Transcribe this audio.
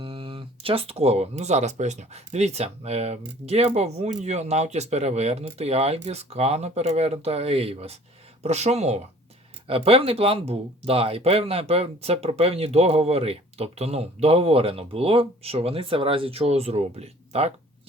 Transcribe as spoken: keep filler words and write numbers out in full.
Частково, ну зараз поясню. Дивіться, е, Гебо, Вуньо, Наутіс перевернутий, Альгіс, Кано перевернута, Ейвас. Про що мова? Е, Певний план був, да, і певне, пев, це про певні договори. Тобто, ну, договорено було, що вони це в разі чого зроблять. Так?